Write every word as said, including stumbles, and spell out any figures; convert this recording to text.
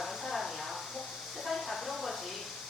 다른 사람이야. 뭐 세상이 다 그런 거지.